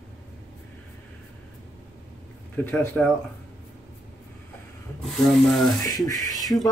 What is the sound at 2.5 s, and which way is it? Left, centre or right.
Speech, centre.